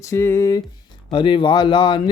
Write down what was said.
છે. અરે વાલાને.